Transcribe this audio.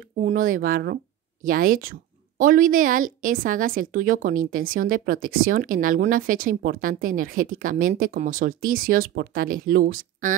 Uno de barro ya hecho. O lo ideal es hagas el tuyo con intención de protección en alguna fecha importante energéticamente como solsticios, portales luz,